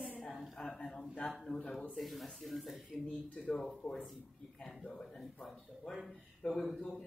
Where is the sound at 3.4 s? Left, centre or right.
Left.